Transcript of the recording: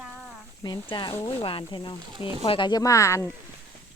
แม่นจ้าโอ้ยหวานแท้เนาะนี่คอยก็จะมาอัน